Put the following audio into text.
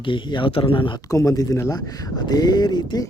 ಯಾವ ಥರ ನಾನು ಹತ್ಕೊಂಡ್ಬಂದಿದ್ದೀನಲ್ಲ ಅದೇ ರೀತಿ.